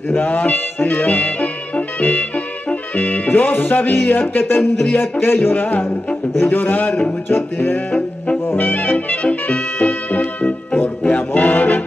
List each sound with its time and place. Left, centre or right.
0.1 s a man's voice: left
8.5 s music: left
11.1 s brass instrument: left